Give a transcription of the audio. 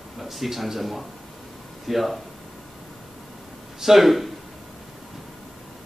That's C times M1, CR. So